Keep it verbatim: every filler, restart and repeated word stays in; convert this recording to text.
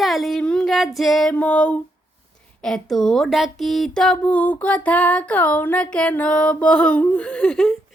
ডালিম গাছে মৌ, এত ডাকি তবু কথা কও না কেন বউ।